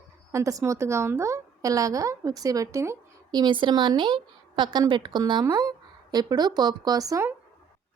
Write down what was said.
ఎంత స్మూత్గా ఉందో. ఇలాగా మిక్సీ పెట్టి ఈ మిశ్రమాన్ని పక్కన పెట్టుకుందాము. ఇప్పుడు పోపు కోసం.